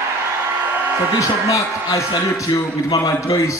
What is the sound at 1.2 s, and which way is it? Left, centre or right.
A man's voice, left.